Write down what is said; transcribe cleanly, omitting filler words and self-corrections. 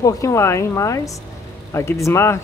Pouquinho lá, hein? Mas aqui desmarque.